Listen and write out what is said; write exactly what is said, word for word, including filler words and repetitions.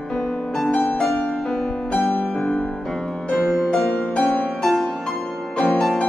(no speech)